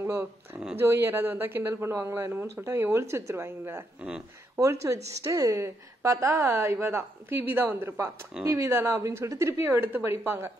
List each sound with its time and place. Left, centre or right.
0.0 s a woman's voice: right
4.6 s a woman's voice: right
8.5 s a woman's voice: right